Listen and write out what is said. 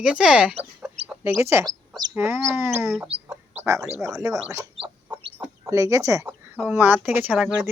লেগেছে লেগেছে, হ্যাঁ, বাবারে বাবারে বাবারে, লেগেছে। ও মা থেকে ছাড়া করে দিল।